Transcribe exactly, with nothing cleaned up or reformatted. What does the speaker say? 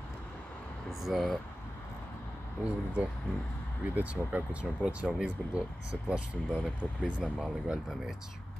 Za uzbrdo vidjet ćemo kako ćemo proći, ali nizbrdo se plašim da ne prokliznam, ali valjda neću.